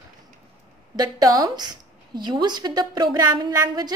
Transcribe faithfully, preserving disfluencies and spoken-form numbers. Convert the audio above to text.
The terms used with the programming languages.